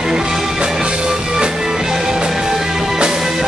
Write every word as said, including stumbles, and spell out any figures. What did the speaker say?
(no speech)